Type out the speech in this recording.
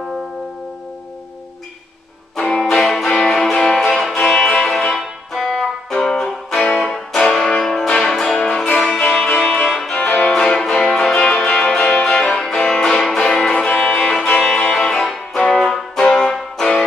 (no speech)